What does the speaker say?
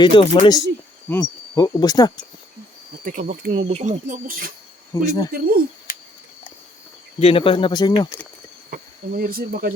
Dito, malis. Ubos na. Ate ka, bakit inubos mo? Naubos. Ubos na. Water mo. Diyan, napasin nyo. Ay, may reserva ka.